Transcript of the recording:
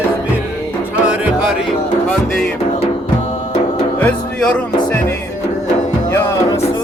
Bir çare garip haldeyim. Özlüyorum seni ya.